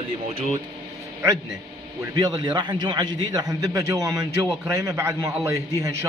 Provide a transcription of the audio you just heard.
اللي موجود عندنا، والبيض اللي راح نجمعه جديد راح نذبه جوا من جوا كريمة بعد ما الله يهديها ان شاء.